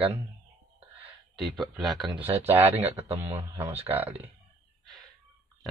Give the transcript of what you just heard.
Kan di belakang itu saya cari nggak ketemu sama sekali.